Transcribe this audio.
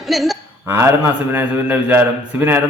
ആരെന്നാ സിബിനെ സിബിന്റെ വിചാരം? സിബിൻ.